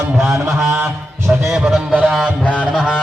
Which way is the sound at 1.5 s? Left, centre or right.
Centre.